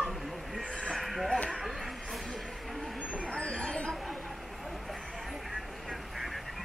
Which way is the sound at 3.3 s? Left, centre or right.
Left.